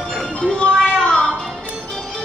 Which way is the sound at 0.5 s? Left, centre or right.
Left.